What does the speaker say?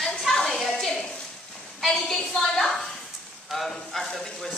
And tell me, Jimmy, any gigs lined up? Actually, I think we're